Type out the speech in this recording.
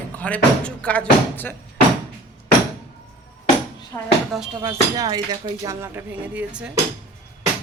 ঘরে প্রচুর কাজ হচ্ছে। 9:30 10টা বাজছে। আর এই দেখো, এই জানলাটা ভেঙে দিয়েছে।